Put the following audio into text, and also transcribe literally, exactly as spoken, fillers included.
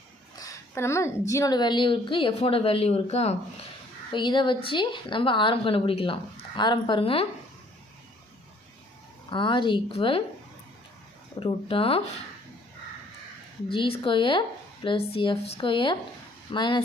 இப்போ நம்ம ஜீனோட வேல்யூ இருக்குது, எஃப்ஓட வேல்யூ இருக்கா? இப்போ இதை வச்சு நம்ம ஆரம் கண்டுபிடிக்கலாம். ஆரம் பாருங்கள், R equal root of G square plus F square minus.